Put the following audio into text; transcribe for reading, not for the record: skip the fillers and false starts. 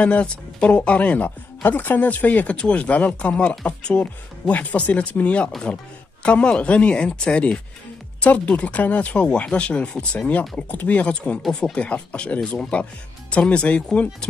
قناة برو ارينا. هذه القناة فهي كتواجد على القمر التور 1.8 غرب، قمر غني عن التعريف. تردد القناة فهو 11900، القطبية غتكون أفقي حرف H horizontal، الترميز غيكون.